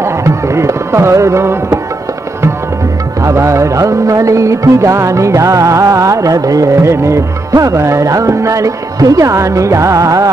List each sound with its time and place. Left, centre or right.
0.0 s music: right
3.2 s music: right